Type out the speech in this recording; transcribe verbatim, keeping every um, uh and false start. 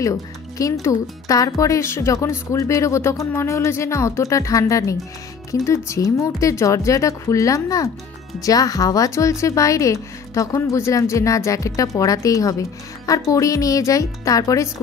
কিন্তু তারপরে যখন স্কুল বেরোবো তখন মনে হলো যে না, অতটা ঠান্ডা নেই। কিন্তু যে মুহূর্তে দরজাটা খুললাম না, যা হাওয়া চলছে বাইরে, তখন বুঝলাম যে না, জ্যাকেটটা পরাতেই হবে। আর পরিয়ে নিয়ে যাই, তারপরে স্কুল।